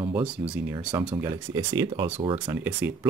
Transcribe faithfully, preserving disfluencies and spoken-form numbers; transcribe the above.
Numbers using your Samsung Galaxy S eight, also works on the S eight Plus.